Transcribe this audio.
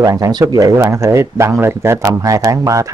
Bạn sản xuất vậy các bạn có thể đăng lên cả tầm 2 tháng 3.